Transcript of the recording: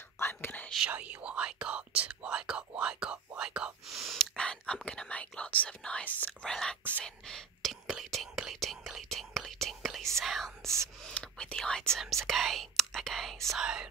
I'm gonna show you what I got, what I got, what I got, what I got, and I'm gonna make lots of nice, relaxing, tingly, tingly, tingly, tingly, tingly sounds with the items, okay? Okay, so.